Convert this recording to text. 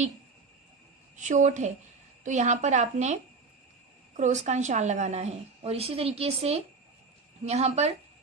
Short है, तो यहाँ पर आपने क्रॉस का निशान लगाना है। और इसी तरीके से यहाँ पर।